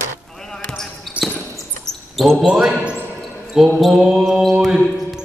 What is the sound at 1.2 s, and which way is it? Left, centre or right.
Basketball bounce, centre.